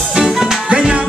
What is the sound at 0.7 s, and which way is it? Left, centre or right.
Music, right.